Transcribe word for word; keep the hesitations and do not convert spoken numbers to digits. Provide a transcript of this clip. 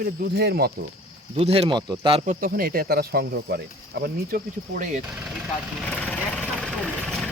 দুধের মতো, দুধের মতো। তারপর তখন এটা তারা সংগ্রহ করে। আবার নিচেও কিছু পড়ে গেছে। এই কাজগুলো একসাথে করলে।